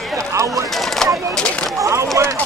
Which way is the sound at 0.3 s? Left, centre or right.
Right.